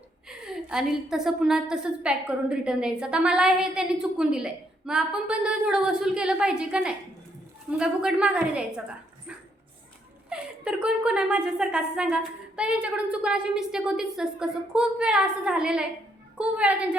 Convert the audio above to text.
आणि तसं पुन्हा तसंच पॅक करून रिटर्न द्यायचं. आता मला हे त्यांनी चुकून दिलं आहे, मग आपण पण थोडं वसूल केलं पाहिजे का नाही? मग काय फुकट माघारी द्यायचं का? तर कोण कोण आहे माझ्यासारखं असं सांगा. पण यांच्याकडून चुकून अशी मिस्टेक होतीच. कसं खूप वेळा असं झालेलं आहे, खूप वेळा त्यांच्या.